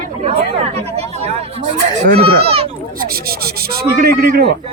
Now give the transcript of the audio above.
अरे मित्रा, इकडे इकडे इकडे वा.